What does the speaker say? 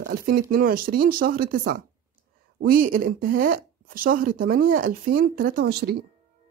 2022 شهر 9، والانتهاء في شهر 8 2023.